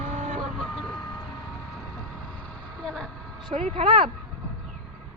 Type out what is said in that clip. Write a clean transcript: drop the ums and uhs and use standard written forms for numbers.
শরীর খারাপ?